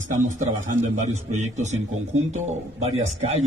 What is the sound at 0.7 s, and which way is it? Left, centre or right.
Speech, right.